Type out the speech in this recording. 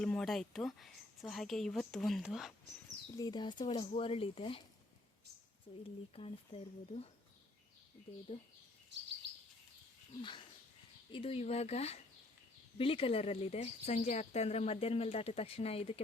ಮೋಡ ಇತ್ತು. ಸೊ ಹಾಗೆ ಇವತ್ತು ಒಂದು ಇಲ್ಲಿ ದಾಸವಾಳ ಹೂ ಅರಳಿದೆ. ಸೊ ಇಲ್ಲಿ ಕಾಣಿಸ್ತಾ ಇರ್ಬೋದು, ಇದು ಇವಾಗ ಬಿಳಿ ಕಲರಲ್ಲಿದೆ. ಸಂಜೆ ಆಗ್ತಾ ಅಂದರೆ ಮಧ್ಯಾಹ್ನ ಮೇಲೆ ದಾಟಿದ ತಕ್ಷಣ ಇದಕ್ಕೆ.